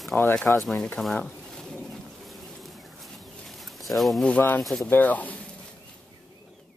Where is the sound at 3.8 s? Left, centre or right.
Centre.